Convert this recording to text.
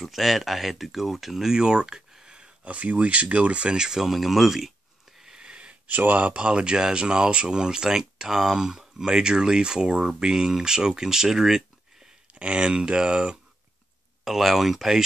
With that, I had to go to New York a few weeks ago to finish filming a movie. So I apologize, and I also want to thank Tom majorly for being so considerate and allowing patience.